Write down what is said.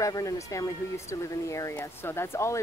Reverend and his family who used to live in the area. So that's all I